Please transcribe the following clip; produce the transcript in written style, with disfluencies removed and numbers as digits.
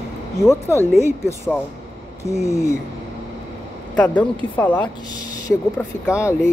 E outra lei, pessoal, que tá dando o que falar, que chegou para ficar a lei.